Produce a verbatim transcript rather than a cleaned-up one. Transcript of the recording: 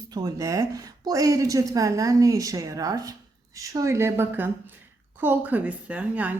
Sistole. Bu eğri cetveller ne işe yarar? Şöyle bakın, kol kavisi yani.